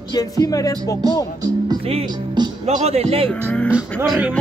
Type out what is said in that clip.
Y encima eres bocón. Sí, luego de ley. No rimó.